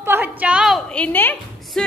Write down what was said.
पहुंचाओ इन्हें।